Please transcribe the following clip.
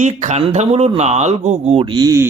ఈ ఖండములు నాలుగు గూడి.